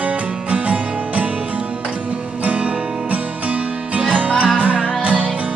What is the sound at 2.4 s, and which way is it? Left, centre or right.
Music, right.